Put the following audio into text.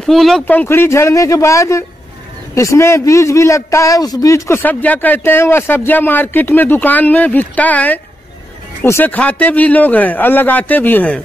फूलों की पंखुड़ी झड़ने के बाद इसमें बीज भी लगता है, उस बीज को सब्जा कहते हैं। वह सब्जा मार्केट में दुकान में बिकता है, उसे खाते भी लोग हैं और लगाते भी हैं।